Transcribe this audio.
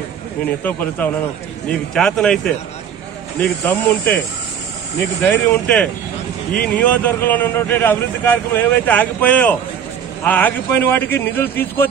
నేను ఎంతో పలుకుతా ఉన్నాను. నీకు చేతనైతే, నీకు దమ్ము ఉంటే, నీకు ధైర్యం ఉంటే ఈ నియోజకవర్గంలో ఉన్నటువంటి అభివృద్ధి కార్యక్రమాలు ఏవైతే ఆగిపోయాయో ఆ ఆగిపోయిన వాటికి నిధులు తీసుకొచ్చి.